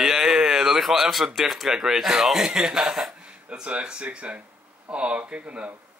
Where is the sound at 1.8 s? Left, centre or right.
Centre; by 5.7 s right.